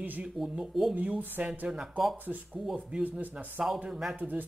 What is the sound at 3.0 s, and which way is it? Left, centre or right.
Speech, right.